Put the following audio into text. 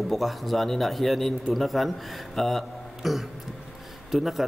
Bawk a. Zaninah hianin tuna kan.